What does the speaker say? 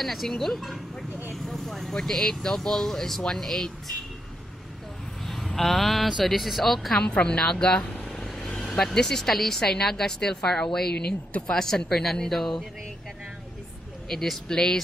Na single? 48 double. 48 double is 1.8. Ah, so this is all come from Naga. But this is Talisay. Naga still far away. You need to pass San Fernando. Dire ka nang i-display. I-display.